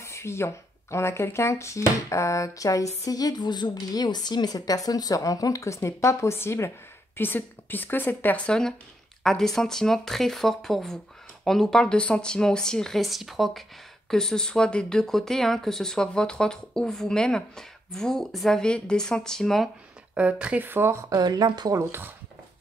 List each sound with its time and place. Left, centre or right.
0.0 s speech: left
4.5 s speech: left
7.2 s a woman's voice: left
8.5 s speech: centre
20.2 s speech: right
20.6 s speech: right
21.1 s a woman's voice: right